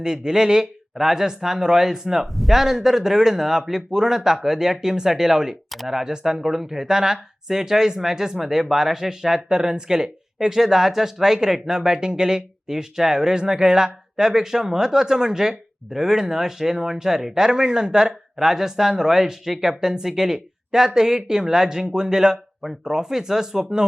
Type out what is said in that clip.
दिलेली राजस्थान रॉयल्सनं. त्यानंतर द्रविडनं आपली पूर्ण ताकद या टीमसाठी लावली. त्यांना राजस्थानकडून खेळताना 46 मॅचेसमध्ये 1276 रन्स केले, 110च्या स्ट्राईक रेटनं बॅटिंग केली, 30च्या ॲव्हरेजनं खेळला. त्यापेक्षा महत्वाचं म्हणजे द्रविडनं शेन वॉर्नच्या रिटायरमेंट नंतर राजस्थान रॉयल्सची कॅप्टन्सी केली. त्यातही टीमला जिंकून दिलं, पण ट्रॉफीचं स्वप्न.